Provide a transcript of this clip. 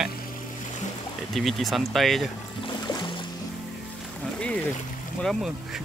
Aktiviti santai je. Lama-lama.